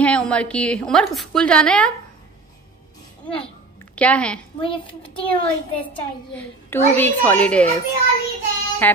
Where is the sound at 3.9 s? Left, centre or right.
Centre.